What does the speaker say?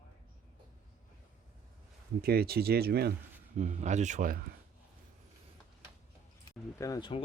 이렇게 지지해주면 아주 좋아요. 일단은.